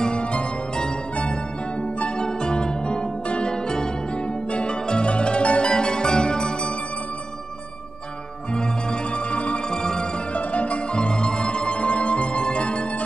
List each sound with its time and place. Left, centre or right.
0.0 s music: left
1.8 s music: left
2.1 s music: left
4.5 s pizzicato: left
4.8 s music: left
8.5 s music: left
9.3 s music: left
9.7 s music: left
10.3 s music: left